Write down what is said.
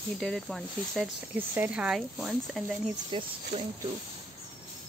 He did it once. He said hi once, and then he's just going to.